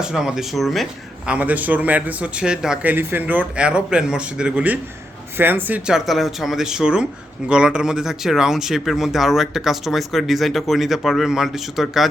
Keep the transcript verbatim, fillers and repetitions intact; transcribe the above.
আসুন আমাদের শোরুমে। আমাদের শোরুম অ্যাড্রেস হচ্ছে ঢাকা elephant road, aeroplane মসজিদের গলি, ফ্যান্সির চারতলায় হচ্ছে আমাদের শোরুম। গলাটার মধ্যে থাকছে রাউন্ড শেপের মধ্যে আরও একটা কাস্টমাইজ করে ডিজাইনটা করে নিতে পারবেন, মাল্টি সুতার কাজ।